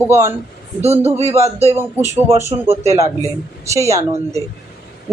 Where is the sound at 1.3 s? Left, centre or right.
Centre.